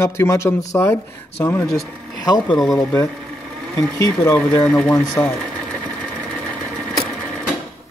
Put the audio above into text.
Up too much on the side, so I'm going to just help it a little bit and keep it over there on the one side.